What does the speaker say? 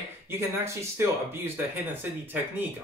You can actually still abuse the hidden city technique.